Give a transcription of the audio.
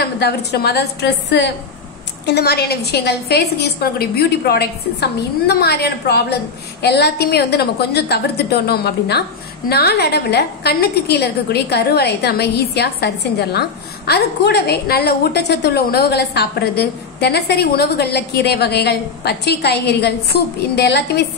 நம்ம தவிர்த்துட்டோம். அதாவது ஸ்ட்ரெஸ், இந்த மாதிரியான விஷயங்கள், ஃபேஸுக்கு யூஸ் பண்ணக்கூடிய beauty products, some இந்த மாதிரியான ப்ராப்ளம் எல்லாத்தையுமே வந்து நம்ம கொஞ்சம் தவிர்த்துட்டோம் அப்படின்னா நாளடைவுல கண்ணுக்கு கீழே இருக்கக்கூடிய கருவளையத்தை நம்ம ஈஸியா சரி செஞ்சிடலாம். அது கூடவே நல்ல ஊட்டச்சத்துள்ள உணவுகளை சாப்பிடுறது, தினசரி உணவுகள்ல கீரை வகைகள், பச்சை காய்கறிகள், சூப் இந்த எல்லாத்தையுமே.